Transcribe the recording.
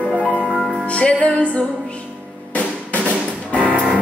Siedem zórz.